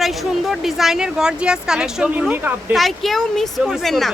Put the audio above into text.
এই সুন্দর ডিজাইনের গর্জিয়াস কালেকশনগুলো, তাই কেউ মিস করবেন না।